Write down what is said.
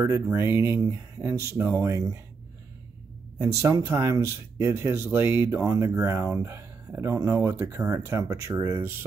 Started raining and snowing, and sometimes it has laid on the ground. I don't know what the current temperature is.